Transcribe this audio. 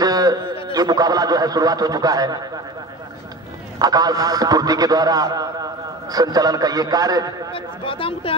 ये मुकाबला जो है शुरुआत हो चुका है। आकाश पूर्ति के द्वारा संचालन का ये कार्य।